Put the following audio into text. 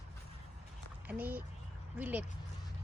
อันนี้วิเลต